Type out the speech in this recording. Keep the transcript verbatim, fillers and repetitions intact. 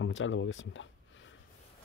한번 잘라 보겠습니다.